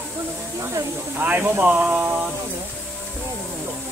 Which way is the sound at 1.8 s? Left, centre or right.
Centre.